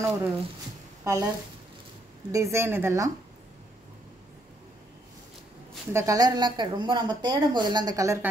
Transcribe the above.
ஒரு colour design இதெல்லாம். இந்த கலர்லாம் ரொம்ப நம்ம தேடும் போதெல்லாம் அந்த கலர்.